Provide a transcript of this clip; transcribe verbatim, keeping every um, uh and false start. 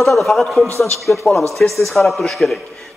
Faqat kompasdan chiqib ketib qolamiz. Tez-tez qarab turish kerak.